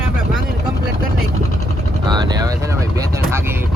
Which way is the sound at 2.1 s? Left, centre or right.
Centre.